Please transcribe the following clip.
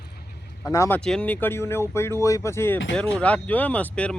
અને આમાં ચેનની કડિયું ને એવું પડ્યું હોય પછી ફેરું રાખજો એમાં સ્પેરમાં.